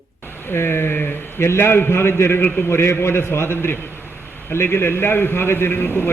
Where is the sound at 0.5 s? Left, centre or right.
Left.